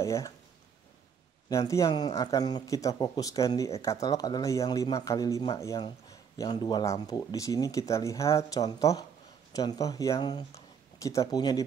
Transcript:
Ya. Nanti yang akan kita fokuskan di e-katalog adalah yang 5x5, yang dua lampu. Di sini kita lihat contoh yang kita punya di